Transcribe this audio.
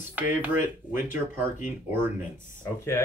Favorite winter parking ordinance. Okay.